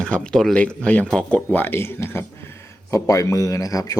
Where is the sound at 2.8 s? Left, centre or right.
Left.